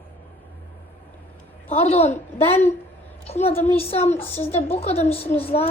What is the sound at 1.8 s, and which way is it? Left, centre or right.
Speech, left.